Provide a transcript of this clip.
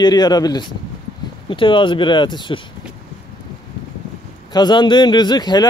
Yeri yarabilirsin. Mütevazı bir hayatı sür. Kazandığın rızık helal.